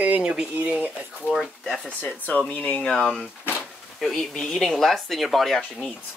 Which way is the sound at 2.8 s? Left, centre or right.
Centre.